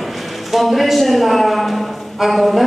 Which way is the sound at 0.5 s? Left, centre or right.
Centre.